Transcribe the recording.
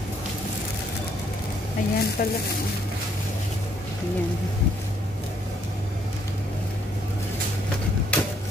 Ayan pala. Ayan.